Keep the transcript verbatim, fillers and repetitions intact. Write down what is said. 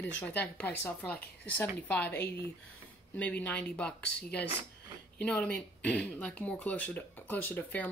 This right there, I could probably sell for like seventy-five, eighty, maybe ninety bucks. You guys, you know what I mean? Like more closer to closer to fair.